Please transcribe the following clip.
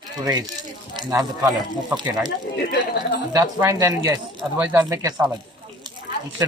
To raise and have the color. That's okay, right? If that's fine, then yes. Otherwise, I'll make a salad. Instead.